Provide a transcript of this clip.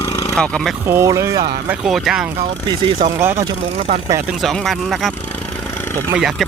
เท่ากับแมคโครเลยอ่ะแมคโครจ้างเขาPC 200ก็ชั่วโมงละ1,800ถึง2,000นะครับ ผมไม่อยากจะ